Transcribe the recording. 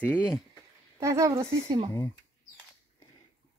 Sí. Está sabrosísimo. Sí.